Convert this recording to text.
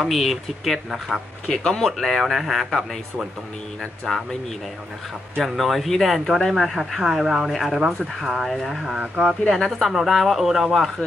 มี ticket นะครับโอเคก็หมดแล้วนะฮะกับในส่วนตรงนี้นะจ๊ะไม่มีแล้วนะครับ อย่างน้อยพี่แดนก็ได้มาทักทายเราในอัลบั้มสุดท้ายนะฮะก็พี่แดนน่าจะจำเราได้ว่าเออเราว่าเคย